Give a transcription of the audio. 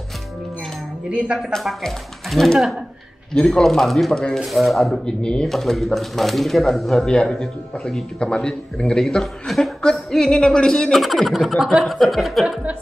Ininya. Jadi ntar kita pakai. Ini, jadi kalau mandi pakai anduk ini, pas lagi kita habis mandi, ini kan ada sehari-hari itu, pas lagi kita mandi kering-kering itu, kok ini nempel di sini.